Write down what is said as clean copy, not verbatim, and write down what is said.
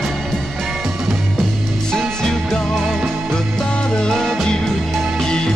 Since you've gone, the thought of you keeps.